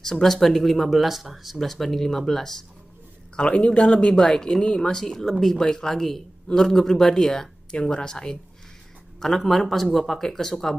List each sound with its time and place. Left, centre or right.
0.0 s speech: centre
3.3 s a man's voice: left